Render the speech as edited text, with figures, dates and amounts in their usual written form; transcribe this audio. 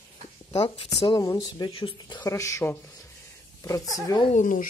Так, в целом он себя чувствует хорошо. Процвел он уже.